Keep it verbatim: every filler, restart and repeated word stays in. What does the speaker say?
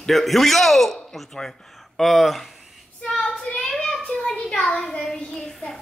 Here we go. I'm just playing. Uh. So today we have two hundred dollars over here. So.